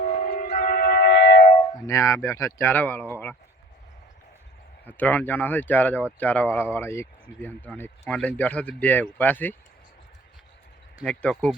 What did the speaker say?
અને આ બેઠા ચારા વાળા વાળા, ત્રણ જણા છે ચારા વાળા વાળા. એક, બે, ત્રણ. એક ફોન લઈને બેઠો છે, બે ઊભા છે. એક તો ખૂબ.